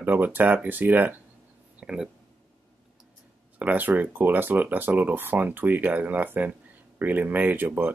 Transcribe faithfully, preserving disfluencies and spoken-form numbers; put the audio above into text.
Double tap, you see that? And the, so that's really cool. That's a little, that's a little fun tweak, guys. Nothing really major, but.